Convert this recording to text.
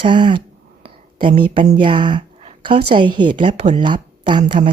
ชาติ แต่มีปัญญาเข้าใจเหตุและผลลัพธ์ตามธรรม